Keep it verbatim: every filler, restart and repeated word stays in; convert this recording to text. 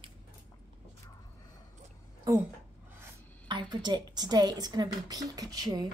Oh, I predict today is gonna be Pikachu.